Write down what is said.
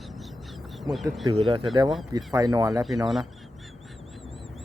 มืดตื้อๆเลยแสดงว่าปิดไฟนอนแล้วพี่น้องนะ